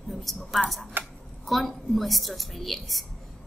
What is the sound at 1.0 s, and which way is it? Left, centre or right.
Speech, right.